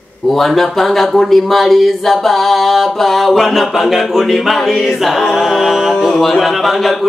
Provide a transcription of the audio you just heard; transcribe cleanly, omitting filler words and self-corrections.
Wanapanga kunimaliza baba, wanapanga kunimaliza, wanapanga.